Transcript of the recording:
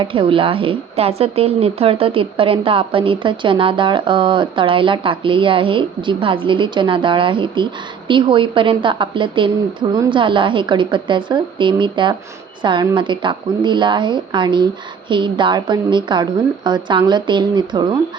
ठेवलं आहे. त्याचं तेल निथळतं तिथपर्यंत आपण इथं चना डाळ तळायला टाकलेली आहे. जी भाजलेली चना डाळ आहे ती ती होईपर्यंत आपलं तेल निथळून झालं आहे कढीपत्त्याचं, ते मी त्या सारणमध्ये टाकून दिलं आहे. आणि ही डाळ पण मी काढून चांगलं तेल निथळून.